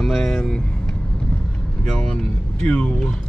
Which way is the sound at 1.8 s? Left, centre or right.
Centre.